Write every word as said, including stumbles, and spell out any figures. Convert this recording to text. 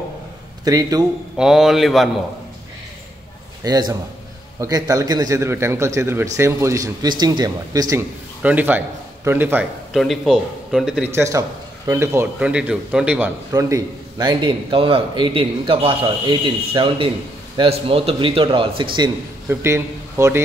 Three two only one more. Yes అమ్మా. Okay, తల కింద చేతులు పెట్టి, వెనకాల చేతులు పెట్టి, same position. Twisting చేయమ్మా, twisting. Twenty five twenty five twenty four twenty three, chest up, twenty four twenty two twenty one twenty nineteen, come ma'am, eighteen, ఇంకా ఫాస్ట్ రావాలి, eighteen seventeen, yes, mouth breathe out రావాలి, sixteen fifteen fourteen.